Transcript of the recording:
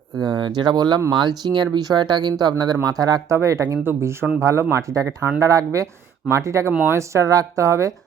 যেটা বললাম, মালচিংয়ের বিষয়টা কিন্তু আপনাদের মাথায় রাখতে হবে। এটা কিন্তু ভীষণ ভালো, মাটিটাকে ঠান্ডা রাখবে, মাটিটাকে ময়েশ্চার রাখতে হবে।